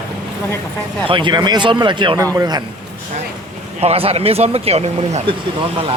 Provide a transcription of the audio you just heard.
เราให้กาแฟแซ่บ พอกินอเมซอนมาละเกี่ยวหนึ่งมาหนึ่งหัน พอกษัตริย์อเมซอนมาเกี่ยวหนึ่งมาหนึ่งหัน ที่นอนมาหลับ